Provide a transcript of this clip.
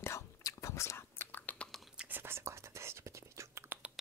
Então, vamos lá. Se você gosta desse tipo de vídeo.